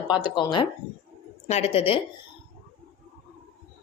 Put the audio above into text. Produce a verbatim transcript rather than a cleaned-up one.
பார்த்துக்கோங்க. அடுத்தது.